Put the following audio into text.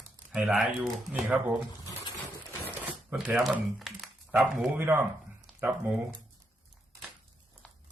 ให้หลายอยู่นี่ครับผม เพิ่นแถมมัน ตับหมูพี่น้อง ตับหมู